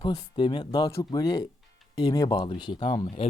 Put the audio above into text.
Sistemi daha çok böyle emeğe bağlı bir şey, tamam mı?